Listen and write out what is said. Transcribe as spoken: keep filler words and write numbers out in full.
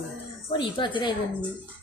ก็ดีตัวจะได้เงิน